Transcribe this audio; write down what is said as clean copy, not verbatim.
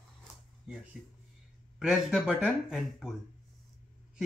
Yeah, see. Press the button and pull. See.